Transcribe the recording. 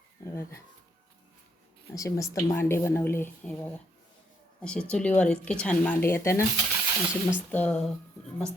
हे बघा, असे मस्त मांडे बनवले. हे बघा, असे चुलीवर इतके छान मांडे येते ना, असे मस्त मस्त.